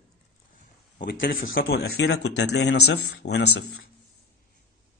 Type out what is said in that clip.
وبالتالي في الخطوة الأخيرة كنت هتلاقي هنا صفر وهنا صفر.